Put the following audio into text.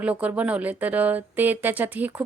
लवकर बनवले तर ते त्याच्यातही खूप.